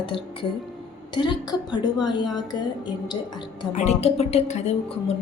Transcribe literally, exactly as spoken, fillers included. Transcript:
அதற்கு திறக்கப்படுவாயாக என்று அர்த்தம். அடைக்கப்பட்ட கதவுக்கு முன்.